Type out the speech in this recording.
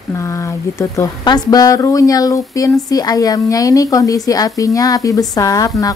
Nah gitu tuh. Pas baru nyelupin si ayamnya ini kondisi apinya api besar. Nah